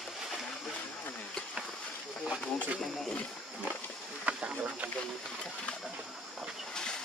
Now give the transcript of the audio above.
បងសុទ្ធមក។